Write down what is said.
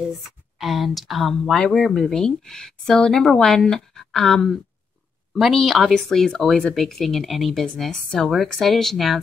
And why we're moving. So number one, money obviously is always a big thing in any business. So we're excited to announce